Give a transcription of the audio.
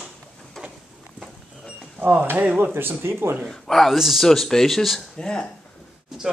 Oh, hey, look, there's some people in here. Wow, this is so spacious. Yeah. So